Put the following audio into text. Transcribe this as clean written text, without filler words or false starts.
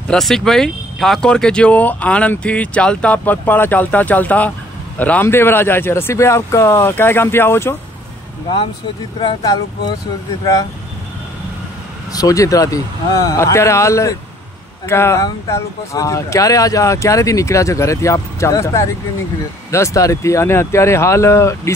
રસિકભાઈ ઠાકોર કે જેઓ આણંદથી ચાલતા પગપાળા ચાલતા ચાલતા રામદેવરા જાય છે. રસિકભાઈ, આપ કયા ગામથી આવો છો? ગામ સોજિત્રા, તાલુકો સોજિત્રા. સોજિત્રાથી. અત્યારે હાલ તાલુકો ક્યારે, આજ ક્યારેથી નીકળ્યા છે ઘરેથી આપ ચાલતા? 10 તારીખે નીકળ્યો. 10 તારીખથી. અને અત્યારે હાલ